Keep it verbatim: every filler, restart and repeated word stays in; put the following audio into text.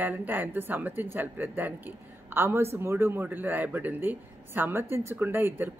చేయాలంటే ఆయనతో సమ్మతించాలి ప్రతిదానికి. ఆమోసు మూడు మూడులో రాయబడి ఉంది, సమ్మతించకుండా ఇద్దరు.